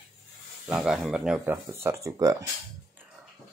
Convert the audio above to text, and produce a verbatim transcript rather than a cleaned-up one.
Langkah hammernya udah besar juga.